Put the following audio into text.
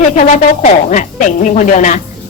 ช่แค่ว่าเจ้าของอะเจ๋งเพียงคนเดียวนะ